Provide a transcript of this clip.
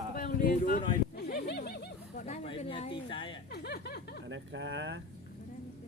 ไปโรงเรียน ดูหน่อย ก็ได้ไม่เป็นไร ตีใจอ่ะ นะคะ ก็ได้ไม่เป็น